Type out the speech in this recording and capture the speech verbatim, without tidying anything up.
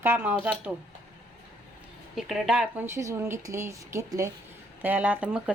कामावर जातो. इकडे डाळ पण शिजवून घेतली घेतले तर याला आता मक.